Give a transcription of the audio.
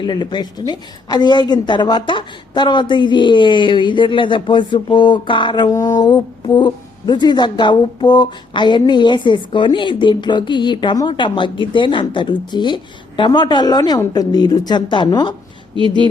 వెల్లుల్లి పేస్ట్ని. అది వేగిన తర్వాత ఇది లేదా పసుపు, కారం, ఉప్పు, రుచి తగ్గ ఉప్పు అవన్నీ వేసేసుకొని దీంట్లోకి ఈ టమోటా మగ్గితేనే అంత రుచి, టమోటాల్లోనే ఉంటుంది ఈ రుచి అంతాను. ఇది.